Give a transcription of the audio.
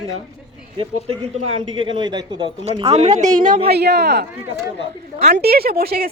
না যে প্রত্যেকদিন তোমরা আন্টিকে কেন এই দায়িত্ব দাও? তোমরা নিজেরাই আমরা দেই না ভাইয়া। কি কাজ করবা? আন্টি এসে বসে গেছে।